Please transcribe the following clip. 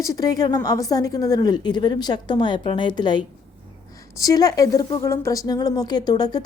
ചിത്രീകരണം അവസാനിക്കുന്നതിനുള്ളിൽ ഇരുവരും ശക്തമായ പ്രണയത്തിലായി. ചില എതിർപ്പുകളും പ്രശ്നങ്ങളുമൊക്കെ തുടക്കത്തിൽ.